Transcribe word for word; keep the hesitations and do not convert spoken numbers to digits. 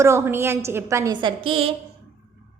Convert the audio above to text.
రోహిణి అని చెప్పనేసరికి.